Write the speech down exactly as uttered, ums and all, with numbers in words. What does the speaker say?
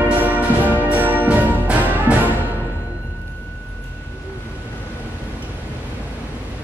(no speech)